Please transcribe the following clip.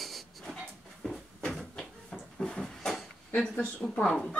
Этот аж упал.